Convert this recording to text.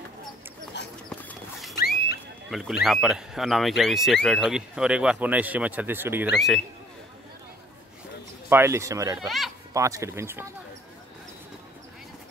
बिल्कुल यहाँ पर अनामिका की सेफ रेड होगी। और एक बार पुनः इस समय छत्तीसगढ़ की तरफ से पायल इस समय रेड पर 5 के डिफेंस में।